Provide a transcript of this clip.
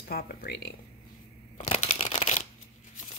Pop-up reading.